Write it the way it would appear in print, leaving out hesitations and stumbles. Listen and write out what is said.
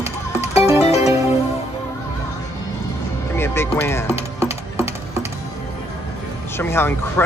Give me a big win. Show me how incredible.